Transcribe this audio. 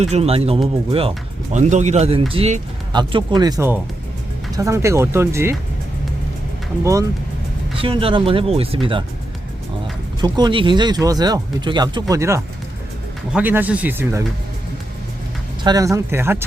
좀 많이 넘어보고요. 언덕이라든지 악조건에서 차 상태가 어떤지 한번 시운전 한번 해보고 있습니다. 조건이 굉장히 좋아서요. 이쪽이 악조건이라 확인하실 수 있습니다. 차량 상태, 하차.